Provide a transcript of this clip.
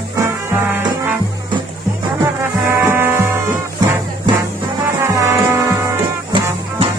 (no speech)